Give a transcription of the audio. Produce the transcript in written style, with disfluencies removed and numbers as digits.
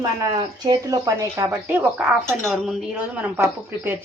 మన చేతిలో పనే కాబట్టి ఒక half an hour ముందు ఈరోజు మనం పప్పు ప్రిపేర్.